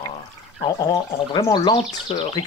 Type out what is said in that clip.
en vraiment lente.